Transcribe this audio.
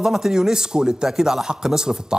منظمة اليونسكو للتأكيد على حق مصر في التعاطي.